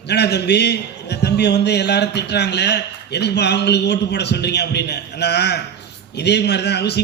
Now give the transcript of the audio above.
என்னடா தம்பி, இந்த தம்பியை வந்து எல்லாரும் திட்டுறாங்களே, எதுக்குப்பா அவங்களுக்கு ஓட்டு போட சொல்கிறீங்க அப்படின்னு. ஆனால் இதே மாதிரி தான் ஹவுசிங்.